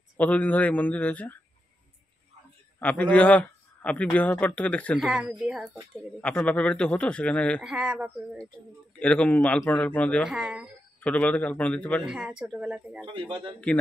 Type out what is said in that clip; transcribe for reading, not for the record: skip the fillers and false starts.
কতদিন ধরে এই মন্দির রয়েছে? আপনি বিয়ে হওয়ার পর থেকে দেখছেন তো? হ্যাঁ, আমি বিয়ে হওয়ার পর থেকে দেখছি। আপনার বাপের বাড়িতে হতো সেখানে? হ্যাঁ, বাপের বাড়িতে হতো। এরকম আলপনা টালপনা দেওয়া? হ্যাঁ। ছোটবেলা থেকে আলপনা দিতে পারেন? হ্যাঁ, ছোটবেলা থেকে আলপনা। কি?